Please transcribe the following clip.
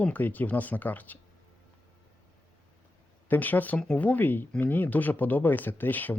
Які в нас на карті. Тим часом у Вові мені дуже подобається те, що в